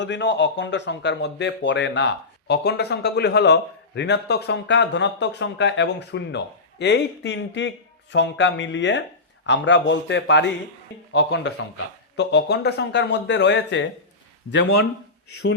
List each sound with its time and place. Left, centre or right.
0.0 s a man's voice: left